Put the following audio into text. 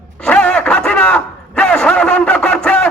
শেখ হাসিনা যে ষড়যন্ত্র করছে।